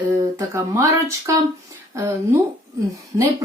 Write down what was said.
Така марочка, ну, не.